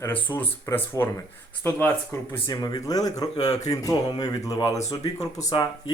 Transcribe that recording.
Ресурс прес-форми. 120 корпусів ми відлили. Крім того, ми відливали собі корпуса.